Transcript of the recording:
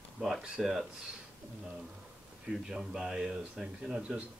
Box sets, a few Joan Baez things, you know, just.